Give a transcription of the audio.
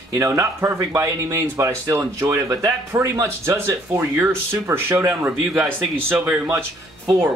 You know, not perfect by any means, but I still enjoyed it. But that pretty much does it for your Super Showdown review, guys. Thank you so very much for